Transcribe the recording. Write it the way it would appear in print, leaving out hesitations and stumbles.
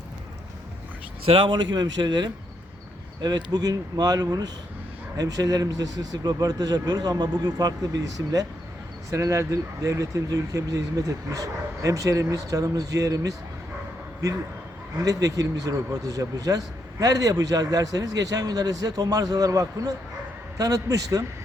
Selamünaleyküm hemşerilerim. Evet, bugün malumunuz hemşerilerimizle sık sık röportaj yapıyoruz ama bugün farklı bir isimle senelerdir devletimize, ülkemize hizmet etmiş hemşerimiz, canımız, ciğerimiz bir milletvekilimizle röportaj yapacağız. Nerede yapacağız derseniz geçen günlerde size Tomarzalar Vakfı'nı tanıtmıştım.